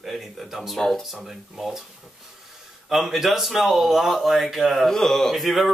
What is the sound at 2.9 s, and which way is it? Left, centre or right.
Speech, centre.